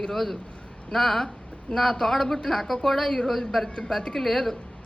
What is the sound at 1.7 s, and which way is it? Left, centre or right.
Speech, left.